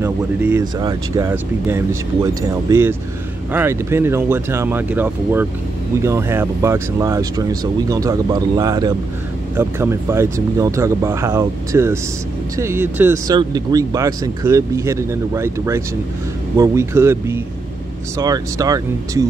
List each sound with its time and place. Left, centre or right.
0.0 s speech: centre